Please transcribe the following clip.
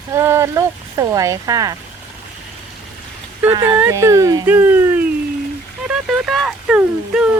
เออ ลูกสวยค่ะ ตูตาตูตุยตูตาตูตู